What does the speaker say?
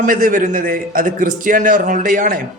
വരുന്നത് അത് ക്രിസ്ത്യാനോ റൊണാൾഡോയാണ്.